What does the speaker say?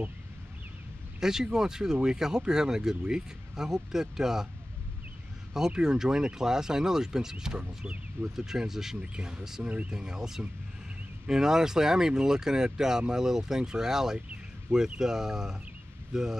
As you're going through the week, I hope you're having a good week. I hope you're enjoying the class. I know there's been some struggles with the transition to Canvas and everything else. And honestly, I'm even looking at my little thing for Allie with the